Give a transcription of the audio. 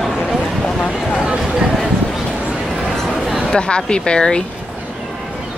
The Happy Berry.